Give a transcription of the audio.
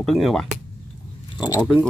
Trứng nha các bạn. Có ổ trứng.